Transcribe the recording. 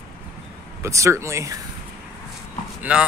But certainly not.